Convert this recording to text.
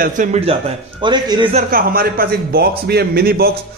Help से मिट जाता है। और एक इरेजर का हमारे पास एक बॉक्स भी है, मिनी बॉक्स।